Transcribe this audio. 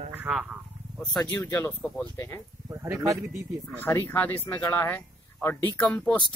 हाँ हाँ, और सजीव जल उसको बोलते हैं। और हरी खाद भी दी थी इसमें, हरी खाद इसमें गड़ा है। और डिकम्पोस्ट।